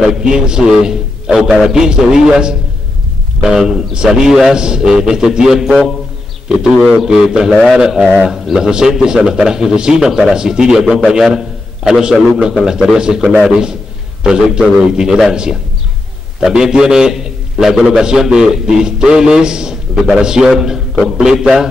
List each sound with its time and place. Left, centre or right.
0.0 s a man's voice: centre
8.1 s a man's voice: centre